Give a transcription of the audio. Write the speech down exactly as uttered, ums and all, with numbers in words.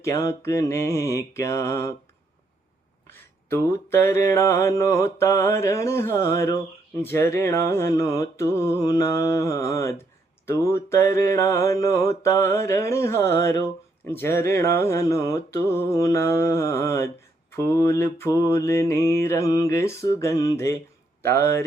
ક્યાંક ને ક્યાંક. તું તરણાનો તારણહારો, ઝરણાનો તું નાદ. તું તરણાનો તારણહારો, ઝરણાનો તું નાદ. ફૂલ ફૂલની રંગ સુગંધે તારી.